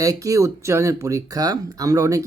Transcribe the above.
একই উচ্চারণের পরীক্ষা। আমরা অনেক।